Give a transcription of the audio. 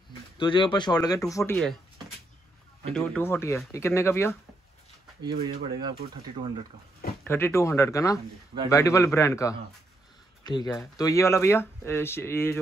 तो जो ऊपर शॉर्ट लगे 240 है, 240 है। ये कितने का भैया? ये भैया पड़ेगा आपको 3200 का। 3200 का ना, वेडिबल ब्रांड का। ठीक है। तो ये वाला भैया, ये जो।